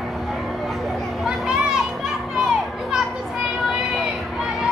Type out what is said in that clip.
Come on, Haley, you got this! You got this, Haley!